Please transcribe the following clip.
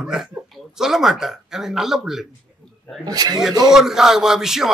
சொல்ல மாட்டேன். எனக்கு நல்ல பிள்ளை, ஏதோ ஒரு விஷயம்.